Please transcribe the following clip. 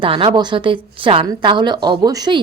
দানা বসাতে চান তাহলে অবশ্যই।